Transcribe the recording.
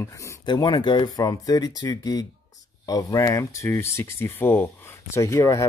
They want to go from 32 gigs of RAM to 64. So here I have